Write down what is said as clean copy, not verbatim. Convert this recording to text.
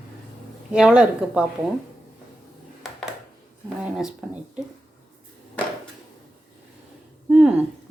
எவ்வளோ இருக்குது பார்ப்போம். மைனஸ் பண்ணிவிட்டு.